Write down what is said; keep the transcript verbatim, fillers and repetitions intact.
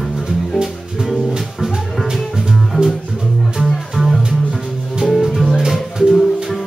(no speech)